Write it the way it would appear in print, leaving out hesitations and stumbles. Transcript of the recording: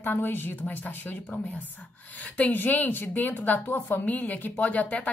Tá no Egito, mas tá cheio de promessa. Tem gente dentro da tua família que pode até estar